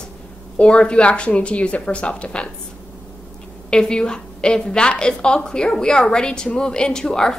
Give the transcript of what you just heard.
or if you actually need to use it for self-defense. If that is all clear, we are ready to move into our